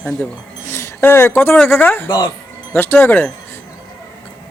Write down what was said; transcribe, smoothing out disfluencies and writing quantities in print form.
হ্যাঁ, দেবো। এ কত করে কাকা? 10। 10 টাকা করে।